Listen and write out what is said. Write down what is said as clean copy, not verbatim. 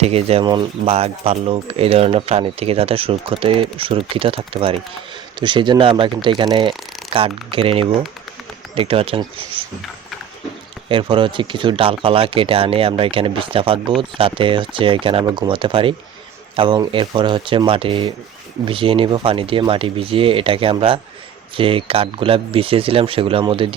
থেকে, যেমন বাঘ, ভাল্লুক এই ধরনের প্রাণী থেকে যাতে সুরক্ষিত সুরক্ষিত থাকতে পারি। তো সেই জন্য আমরা কিন্তু এখানে কাঠ গেড়ে নিব, দেখতে পাচ্ছেন। এরপরে হচ্ছে কিছু ডালপালা কেটে আনে আমরা এখানে বিছনা পাতবো, যাতে হচ্ছে এখানে আমরা ঘুমাতে পারি। এবং এরপরে হচ্ছে মাটি ভিজিয়ে নিব, পানি দিয়ে মাটি ভিজিয়ে এটাকে আমরা যে কাঠগুলা বিছিয়েছিলাম সেগুলোর মধ্যে।